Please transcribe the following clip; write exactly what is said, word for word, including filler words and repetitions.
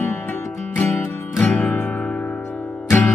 (no speech)